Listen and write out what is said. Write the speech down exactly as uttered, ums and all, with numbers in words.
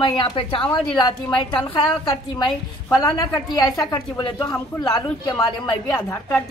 मैं यहाँ पे चावल दिलाती, मैं तनख्वाह करती, मैं फलाना करती, ऐसा करती बोले तो हमको लालच के मारे मैं भी आधार कार्ड।